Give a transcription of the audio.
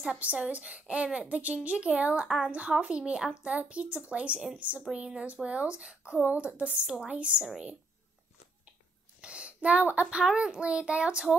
Episode, the Ginger Girl and Harvey meet at the pizza place in Sabrina's world called the Slicery. Now, apparently, they are